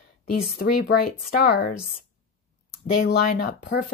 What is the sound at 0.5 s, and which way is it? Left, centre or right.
Speech, left.